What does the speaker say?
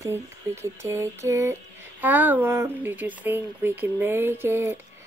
Think we could take it? How long did you think we could make it?